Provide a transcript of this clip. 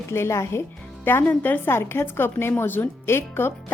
घेतलेला आहे. त्यानंतर सारख्याच कपने मोजून 1 कप.